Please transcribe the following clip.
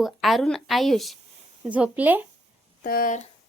अरुण आयुष झोपले तर.